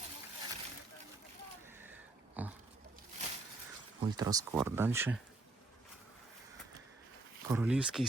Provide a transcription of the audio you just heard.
О. Ультраскор. Дальше. Королівський.